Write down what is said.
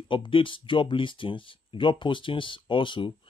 Updates job listings, job postings also.